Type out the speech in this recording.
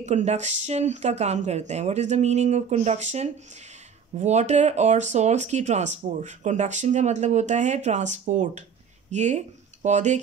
Conduction का काम करते हैं। What is the meaning of conduction? Water और सॉल्ट्स की ट्रांसपोर्ट। कंडक्शन का मतलब होता है ट्रांसपोर्ट। ये पौधे।